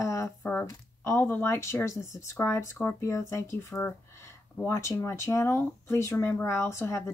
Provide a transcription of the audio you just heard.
for all the likes, shares, and subscribe, Scorpio. Thank you for watching my channel. Please remember I also have the